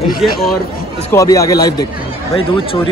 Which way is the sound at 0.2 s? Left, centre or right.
Centre.